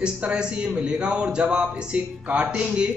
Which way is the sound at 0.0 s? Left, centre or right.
Centre.